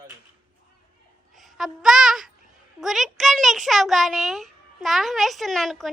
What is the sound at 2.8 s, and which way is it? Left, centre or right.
A child's voice, centre.